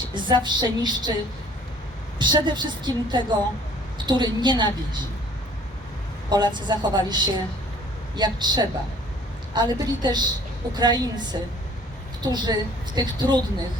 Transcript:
Zawsze niszczy przede wszystkim tego, który nienawidzi. Polacy zachowali się jak trzeba, ale byli też Ukraińcy, którzy w tych trudnych